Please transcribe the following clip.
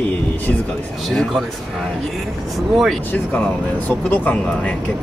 静かですよね。静かですね。はい。すごい。静かなので速度感がね、結